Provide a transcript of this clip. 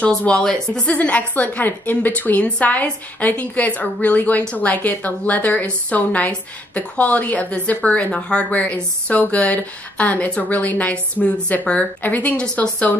Wallet. This is an excellent kind of in-between size, and I think you guys are really going to like it. The leather is so nice. The quality of the zipper and the hardware is so good. It's a really nice smooth zipper. Everything just feels so